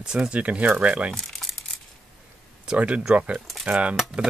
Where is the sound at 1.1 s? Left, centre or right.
Centre.